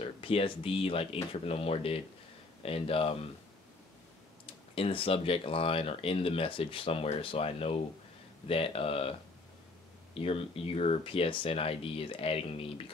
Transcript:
Or PSD, like Ain't Trippin No More did, and in the subject line or in the message somewhere, so I know that your PSN ID is adding me.